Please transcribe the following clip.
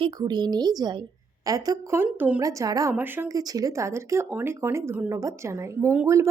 ঘুরিয়ে নিয়ে যাই। এতক্ষণ তোমরা যারা আমার সঙ্গে ছিলে তাদেরকে অনেক অনেক ধন্যবাদ জানাই। মঙ্গলবার।